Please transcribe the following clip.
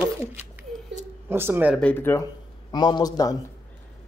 What's the matter, baby girl? I'm almost done.